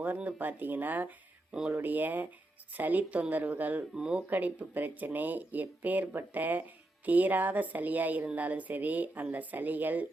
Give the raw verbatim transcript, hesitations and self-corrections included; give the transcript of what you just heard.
முகர்ந்து பார்த்தீங்கன்னா உங்களுடைய சளி தொந்தரவுகள், மூக்கடைப்பு பிரச்சனை, எப்பேற்பட்ட தீராத சளியாக இருந்தாலும் சரி, அந்த சளிகள்.